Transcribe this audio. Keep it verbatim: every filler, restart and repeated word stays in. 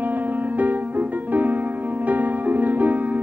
(no speech)